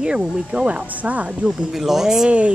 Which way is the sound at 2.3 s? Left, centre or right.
Right.